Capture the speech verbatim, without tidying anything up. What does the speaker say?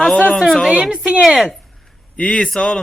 Sağ olun, sağ Nasılsınız, iyi olun. misiniz? İyi, sağ olun.